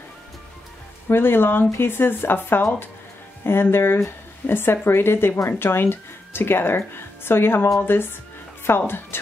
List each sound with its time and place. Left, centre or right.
1.0 s speech: left